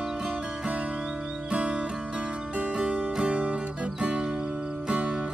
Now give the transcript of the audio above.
(no speech)